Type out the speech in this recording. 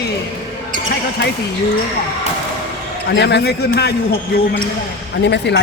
ให้เขาใช้ 4U ไว้ก่อน อันนี้ อย่าเพิ่งให้ขึ้น 5U 6U มันไม่ได้ อันนี้แม็กซี่ไล